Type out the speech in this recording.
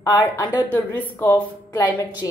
are under the risk of climate change.